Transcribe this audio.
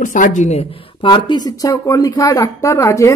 प्रसाद जी ने। भारतीय शिक्षा को कौन लिखा है? डॉक्टर राजेंद्र।